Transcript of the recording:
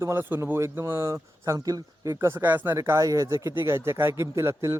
तुम्हाला सोनूभाऊ एकदम सांगतील की कसं काय असणार आहे, काय घ्यायचं, किती घ्यायचं, काय किमती लागतील.